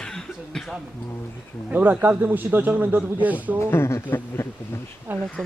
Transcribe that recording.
Dobra, każdy musi dociągnąć do 20. Ale to.